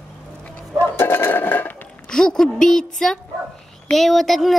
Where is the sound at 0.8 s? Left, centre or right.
Left.